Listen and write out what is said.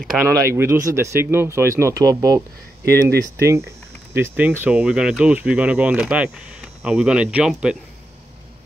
It kind of like reduces the signal, so it's not 12 volt hitting this thing. So what we're gonna do is we're gonna go on the back and we're gonna jump it.